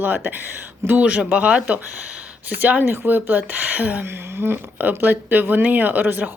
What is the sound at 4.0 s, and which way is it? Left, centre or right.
Speech, right.